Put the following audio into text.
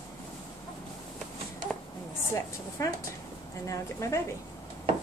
I'm going to slap to the front and now I get my baby.